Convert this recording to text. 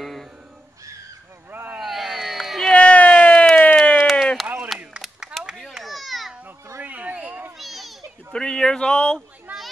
All right. Yay! How old are you? How old are you? No, 3. 3 years old?